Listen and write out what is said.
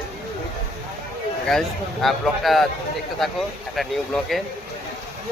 Guys, ব্লগটা দেখতে থাকো একটা নিউ ব্লগে।